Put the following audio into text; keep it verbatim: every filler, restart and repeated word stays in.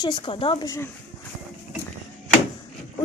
Wszystko dobrze.